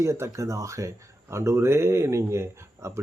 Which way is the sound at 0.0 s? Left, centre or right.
Right.